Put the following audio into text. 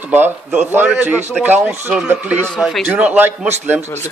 The authorities, the council, the police do not like Muslims.